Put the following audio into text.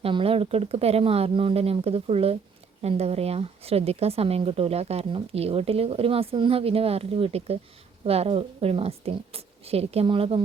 നമ്മൾ ഇടയ്ക്കിടയ്ക്ക് പെര മാറുന്നതുകൊണ്ട് തന്നെ നമുക്കിത് ഫുള്ള് എന്താ പറയുക, ശ്രദ്ധിക്കാൻ സമയം കിട്ടില്ല. കാരണം ഈ വീട്ടിൽ ഒരു മാസം നിന്നാൽ പിന്നെ വേറൊരു വീട്ടിലേക്ക് വേറെ ഒരു മാസത്തിന്. ശരിക്കും നമ്മളെ.